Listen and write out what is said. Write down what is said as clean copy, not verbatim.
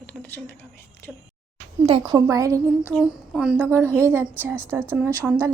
তোমাদের সঙ্গে দেখা হবে, চলো। দেখো বাইরে কিন্তু অন্ধকার হয়ে যাচ্ছে আস্তে আস্তে, মানে সন্ধ্যা।